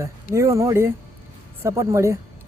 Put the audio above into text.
ನೀವು ನೋಡಿ ಸಪೋರ್ಟ್ ಮಾಡಿ.